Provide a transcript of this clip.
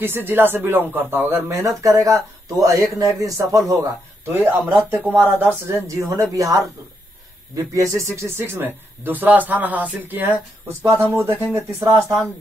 किसी जिला से बिलोंग करता हो, अगर मेहनत करेगा तो एक न एक दिन सफल होगा। तो ये अमर्त्य कुमार आदर्श जैन जिन्होंने बिहार बीपीएससी 66 में दूसरा स्थान हासिल किए हैं। उसके बाद हम लोग देखेंगे तीसरा स्थान।